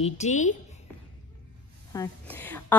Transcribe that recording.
Hi.